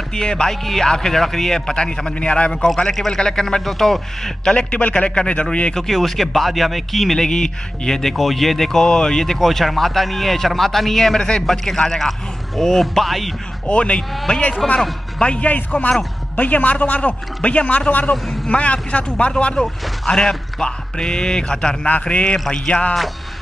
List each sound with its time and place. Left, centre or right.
0.1 s a man's voice: centre
4.5 s a man's voice: left
5.8 s speech: centre
13.7 s a man's voice: left